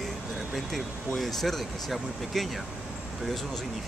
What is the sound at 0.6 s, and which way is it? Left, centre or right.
Speech, centre.